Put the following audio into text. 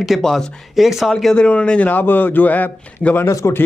के पास। एक साल के अंदर उन्होंने जनाब जो है गवर्नेंस को ठीक।